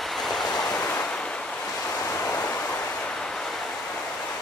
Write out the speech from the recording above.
(no speech)